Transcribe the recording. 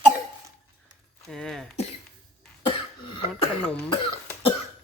งดขนม